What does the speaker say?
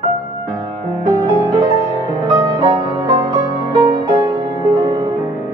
(no speech)